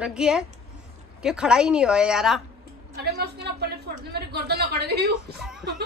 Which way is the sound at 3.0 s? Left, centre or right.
Right.